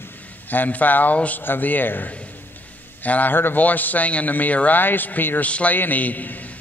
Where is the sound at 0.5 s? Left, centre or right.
Left.